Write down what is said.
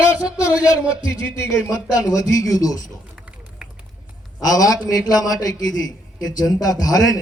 17,500 મતથી જીતી ગઈ, મતદાન વધી ગયું. દોસ્તો, આ વાત મેં એટલા માટે કીધી કે જનતા ધારે ને.